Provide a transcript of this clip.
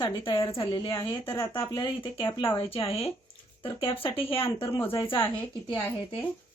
साडी तयार झालेली आहे. तर आता आपल्याला इथे कॅप लावायची आहे. तर कॅपसाठी हे अंतर मोजायचं आहे, किती आहे ते.